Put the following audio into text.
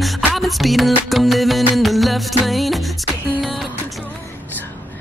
I've been speeding like I'm living in the left lane. It's getting out of control. So.